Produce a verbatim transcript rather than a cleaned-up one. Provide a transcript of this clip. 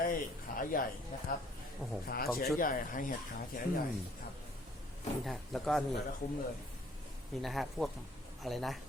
ขาใหญ่นะครับ โอ้โห ขา ของชุด เฉยใหญ่ hi-hat ขาเฉยใหญ่ครับ นี่นะฮะแล้วก็นี่ แล้วคุ้มเลย นี่นะฮะพวกอะไรนะ